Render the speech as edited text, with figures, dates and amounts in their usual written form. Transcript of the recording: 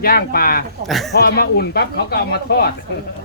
ย่างปลาพอเอามาอุ่นปั๊บเขาก็เอามาทอด